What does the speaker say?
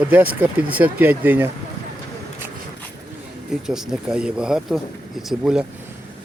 Одеська 55 диня. І часника є багато, і цибуля.